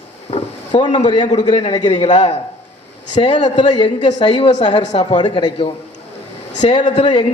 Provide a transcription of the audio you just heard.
Phone number ஏன் கொடுக்குறேன்னு நினைக்கிறீங்களா? சேலத்தில் எங்கே சைவ சகர் சாப்பாடு கிடைக்கும், சேலத்தில் எங்கே?